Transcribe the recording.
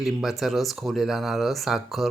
लिंबाचा रस, खोवलेला नारळ, साखर.